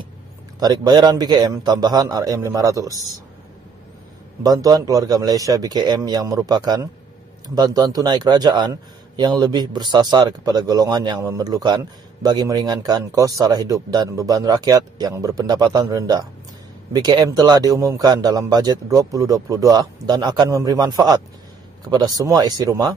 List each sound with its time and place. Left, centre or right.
0.6 s a man's voice: centre
4.4 s a man's voice: centre